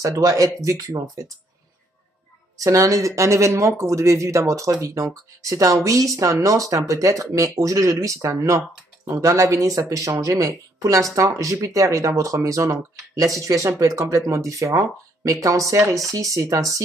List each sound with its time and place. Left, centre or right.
0.0 s speech: right
2.6 s speech: right